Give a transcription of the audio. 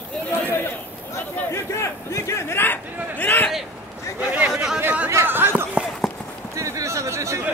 琉球狙え狙え。